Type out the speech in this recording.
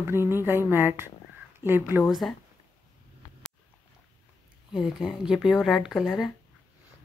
ब्रीनी का ही mat lip glows है। ये देखें, ये pure red colour है।